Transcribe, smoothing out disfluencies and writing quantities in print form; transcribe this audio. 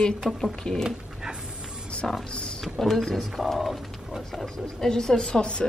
Tteokbokki sauce. What is this called? What sauce is it? It just says sauce.